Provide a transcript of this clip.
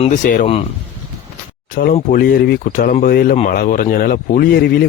வந்து சேரும். குற்றாலம் புலியருவி, குற்றாலம் பகுதியில் மழை குறைஞ்சனால புலியருவியிலும்.